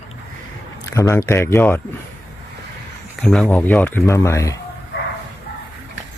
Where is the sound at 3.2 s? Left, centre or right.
Centre.